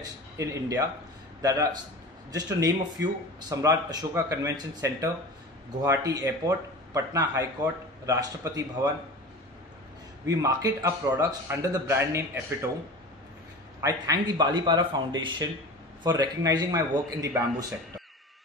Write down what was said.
In India, that are, just to name a few, Samrat Ashoka Convention Center, Guwahati Airport, Patna High Court, Rashtrapati Bhavan. We market our products under the brand name Epitome. I thank the Balipara Foundation for recognizing my work in the bamboo sector.